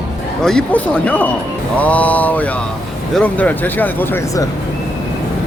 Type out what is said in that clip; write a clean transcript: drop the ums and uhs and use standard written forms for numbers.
야, 이 버스 아니야? 아야, 여러분들 제 시간에 도착했어요.